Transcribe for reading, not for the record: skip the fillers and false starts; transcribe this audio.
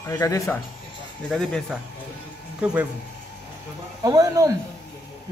Regardez ça. Regardez bien ça. Que voyez-vous? On voit un homme.